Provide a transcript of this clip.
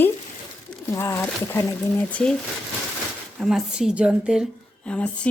আর এখানে কিনেছি আমার শ্রীযন্ত্রের, আমার।